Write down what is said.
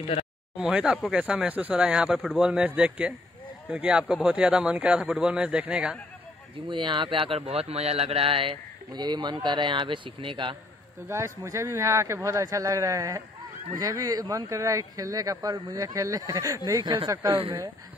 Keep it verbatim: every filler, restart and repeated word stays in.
मोहित, आपको कैसा महसूस हो रहा है यहाँ पर फुटबॉल मैच देख के? क्योंकि आपको बहुत ही ज़्यादा मन कर रहा था फुटबॉल मैच देखने का। जी, मुझे यहाँ पे आकर बहुत मज़ा लग रहा है, मुझे भी मन कर रहा है यहाँ पे सीखने का। तो गाइस, मुझे भी यहाँ आके बहुत अच्छा लग रहा है, मुझे भी मन कर रहा है खेलने का, पर मुझे खेलने नहीं खेल सकता हूँ मैं।